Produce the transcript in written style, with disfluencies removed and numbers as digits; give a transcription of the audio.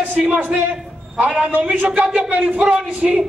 Είμαστε, αλλά νομίζω κάποια περιφρόνηση.